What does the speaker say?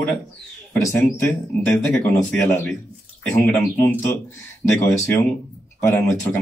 Presente desde que conocí a Ladi. Es un gran punto de cohesión para nuestro.